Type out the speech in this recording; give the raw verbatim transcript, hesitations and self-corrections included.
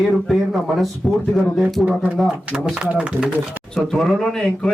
పేరు పేరున మనస్ఫూర్తిగా హృదయపూర్వకంగా నమస్కారాలు తెలియజేస్తున్నాను. సో త్వరలోనే ఎంక్వైరీ.